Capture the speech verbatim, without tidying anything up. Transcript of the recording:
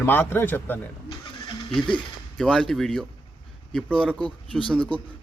మాత్రమే చెప్తాను నేను. ఇది ఇవాల్టి వీడియో. ఇప్పటి వరకు చూసేందుకు.